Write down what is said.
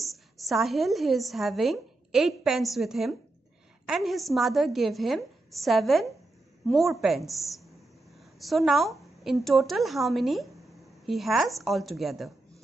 Sahil is having 8 pens with him and his mother gave him 7 more pens. So now in total how many he has altogether?